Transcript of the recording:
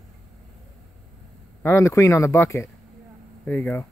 Not on the queen, on the bucket. Yeah. There you go.